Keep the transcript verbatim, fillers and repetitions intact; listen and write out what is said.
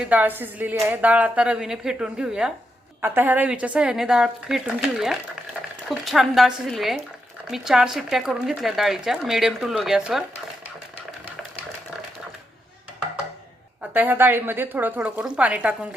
डाळ शिजलेली आहे. डाळ आता रवीने फेटून घेऊया. आता ह्या रवीच्या सहाय्याने डाळ फेटून घेऊया. खूप छान डाळ शिजलेली आहे. मी चार शिट्ट्या करून घेतल्या डाळीच्या, medium to low गॅसवर. आता ह्या डाळीमध्ये थोडं थोडं करून पाणी टाकून.